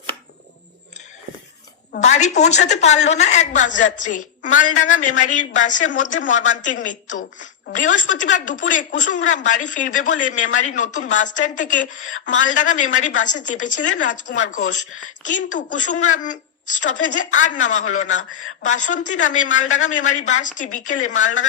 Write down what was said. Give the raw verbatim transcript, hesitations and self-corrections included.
বাড়ি পৌঁছাতে পারল না এক বাস যাত্রী। মালডাঙ্গা মেমারি বাসের মধ্যে মর্মান্তিক মৃত্যু। বৃহস্পতিবার দুপুরে কুসুমগ্রাম বাড়ি ফিরবে বলে মেমারি নতুন বাস স্ট্যান্ড থেকে মালডাঙ্গা মেমারি বাসে চেপেছিলেন রাজকুমার ঘোষ, কিন্তু কুসুমগ্রাম স্টপেজে আর নামা হলো না। বাসন্তী নামে মালডাঙ্গা মেমারি বাসটি বিকেলে মালডাঙ্গা।